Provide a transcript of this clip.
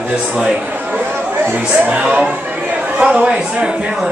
This, like, do we smell? By the way, Sarah Palin.